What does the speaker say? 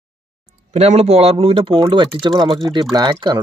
പിന്നെ നമ്മൾ polar ബ്ലൂവിന്റെ pond വറ്റിച്ചപ്പോൾ നമുക്ക് കിട്ടിയ ബ്ലാക്ക് ആണ്.